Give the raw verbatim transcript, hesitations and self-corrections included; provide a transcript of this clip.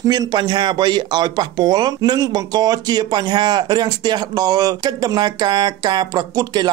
គ្មានបញ្ហាអ្វីឲ្យប៉ះពាល់ និងបង្កជាបញ្ហារាំងស្ទះដល់កិច្ចដំណើរការការប្រកួតកីឡា។